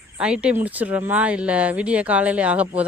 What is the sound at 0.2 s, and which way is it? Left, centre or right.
Speech, centre.